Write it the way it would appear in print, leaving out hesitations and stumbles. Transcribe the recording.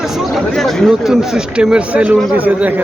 নতুন সিস্টেমের সেলুন দিছে দেখেন।